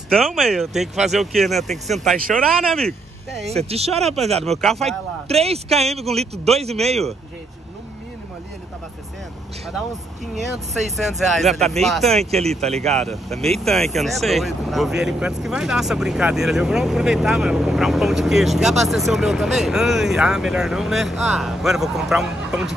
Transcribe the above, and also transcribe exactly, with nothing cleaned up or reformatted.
Então, mas eu tenho que fazer o quê, né? Tem que sentar e chorar, né, amigo? Tem. Senta e chora, rapaziada. Meu carro faz três quilômetros com litro dois e meio. Gente, no mínimo ali ele tá abastecendo, vai dar uns quinhentos, seiscentos reais. Já tá meio fácil. Tanque ali, tá ligado? Tá meio tanque, eu não sei. É doido, não. Vou ver ali quanto que vai dar essa brincadeira ali. Eu vou aproveitar, mano. Vou comprar um pão de queijo. Quer abastecer o meu também? Ai, ah, melhor não, né? Ah. Mano, vou comprar um pão de